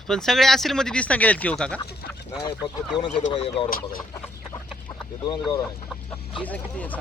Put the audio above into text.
पण सगळे असीलमध्ये दिसना गेलेत की हो काका? नाही, फक्त दोनच येतो का गावरान बघा, ते दोनच गावरान आहे.